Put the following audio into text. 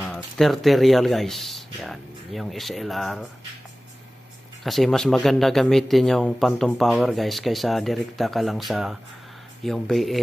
30 riyal guys. Yan, yung SLR. Kasi mas maganda gamitin yung phantom power guys kaysa direkta ka lang sa yung